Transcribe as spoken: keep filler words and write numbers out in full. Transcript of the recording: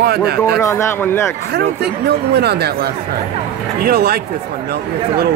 We're On that. That's- going on that one next. I don't think Milton went on that last time. You're gonna like this one, Milton. It's a little.